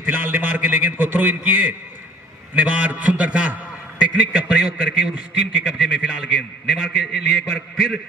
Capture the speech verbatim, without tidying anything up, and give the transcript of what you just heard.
फिलहाल नेमार के लिए गेंद को थ्रो इन किए। नेमार सुंदर सा टेक्निक का प्रयोग करके उस टीम के कब्जे में फिलहाल गेंद। नेमार के लिए एक बार फिर।